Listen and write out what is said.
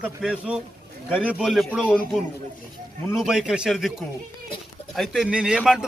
Place Garib వాళ్ళు ఎప్పుడో కొనుక్కును మున్నుబై crusher దిక్కు. అయితే నేను ఏమంటున్నా.